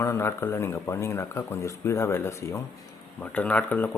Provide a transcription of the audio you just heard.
நாட்களில் நீங்கள் பண்ணிங்கனாக்கா கொஞ்சம் ஸ்பீடாக வேலை செய்யும். மற்ற நாட்களில்.